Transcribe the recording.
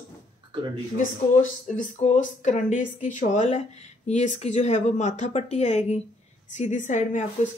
Viscous करंडी इसकी shawl है। ये इसकी जो है वो माथा पट्टी आएगी। सीधी साइड में आपको।